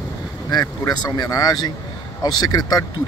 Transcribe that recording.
Né, por essa homenagem, ao secretário de Turismo.